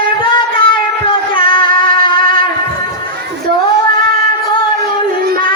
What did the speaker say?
তার প্রচার। দোয়া করুন।